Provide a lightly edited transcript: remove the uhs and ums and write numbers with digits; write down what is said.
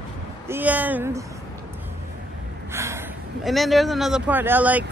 The end. And then there's another part that I like.